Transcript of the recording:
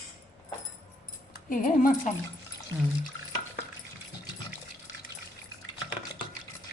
ಈಗ ಮಸಾಲೆ.